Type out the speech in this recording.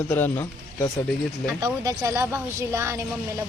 मित्रांनो, त्यासाठी घेतलंय. आता उद्याच्याला भाऊजीला आणि मम्मीला.